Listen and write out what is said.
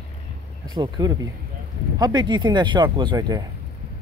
That's a little cool to be. How big do you think that shark was right there?